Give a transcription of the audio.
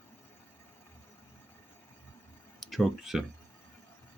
Çok güzel.